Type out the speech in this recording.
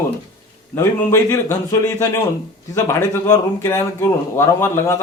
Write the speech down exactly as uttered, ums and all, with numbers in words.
नवी मुंबईतील घनसोली इथं नेऊन तिचं भाडेतत्वावर रूम किरायानं करून वारंवार लग्नाचा.